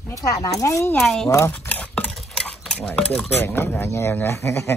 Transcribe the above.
แม่ค้าหน้าใหญ่ๆ บ่ โอ้ย เครื่องแป้งนี่หน้าใหญ่นะ